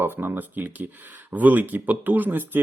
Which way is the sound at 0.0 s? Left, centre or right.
Right.